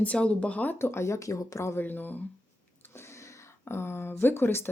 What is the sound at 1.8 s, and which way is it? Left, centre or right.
Speech, left.